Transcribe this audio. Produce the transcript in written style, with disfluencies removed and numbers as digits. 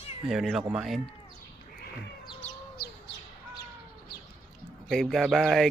Ayaw nila kumain. Okay, bye-bye.